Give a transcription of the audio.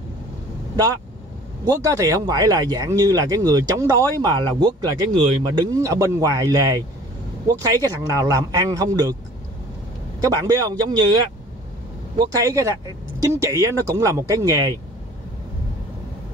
Đó, Quốc thì không phải là dạng như là cái người chống đối, mà là Quốc là cái người mà đứng ở bên ngoài lề. Quốc thấy cái thằng nào làm ăn không được, các bạn biết không, giống như á, Quốc thấy cái chính trị á, nó cũng là một cái nghề.